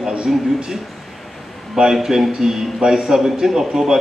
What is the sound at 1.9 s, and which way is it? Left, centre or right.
A man's voice, centre.